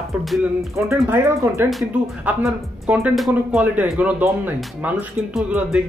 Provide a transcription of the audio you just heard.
Upload দিলেন content, viral content, কিন্তু আপনার কন্টেন্টে কোনো কোয়ালিটি নাই, কোনো দম নাই, মানুষ কিন্তু এগুলো দেখবে।